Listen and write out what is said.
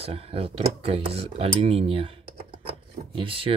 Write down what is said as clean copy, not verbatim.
Эта трубка из алюминия. И все.